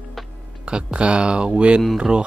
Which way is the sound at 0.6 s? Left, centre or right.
Centre.